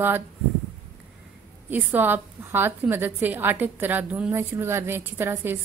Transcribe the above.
बाद इसको आप हाथ की मदद से आटे की तरह गूंदना शुरू कर दें अच्छी तरह से।